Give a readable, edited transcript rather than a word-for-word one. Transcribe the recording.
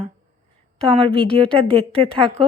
তো আমার ভিডিওটা দেখতে থাকো।